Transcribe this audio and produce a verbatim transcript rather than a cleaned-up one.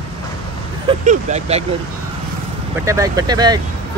Bag bag ನೋಡಿ, ಬಟ್ಟೆ bag, ಬಟ್ಟೆ ಬ್ಯಾಗ್.